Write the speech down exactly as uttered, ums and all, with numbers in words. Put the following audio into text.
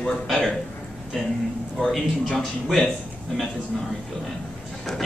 Work better than, or in conjunction with, the methods in the Army Field Handbook.